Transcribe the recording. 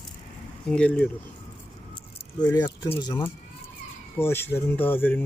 Engelliyorduk. Böyle yaptığımız zaman bu aşıların daha verimli.